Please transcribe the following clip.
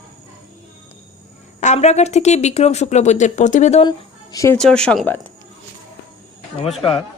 আমরাঘাট থেকে বিক্রম শুক্লবৈদ্যের প্রতিবেদন, শিলচর সংবাদ। নমস্কার।